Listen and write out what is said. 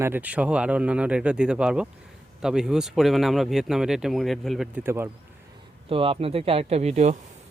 Red সহ আরও অন্যান্য রেডও দিতে পারবো। তবে হিউজ পরিমাণে আমরা ভিয়েতনামের রেড এবং রেড ভেলভেট দিতে পারবো। তো আপনাদেরকে আরেকটা ভিডিও।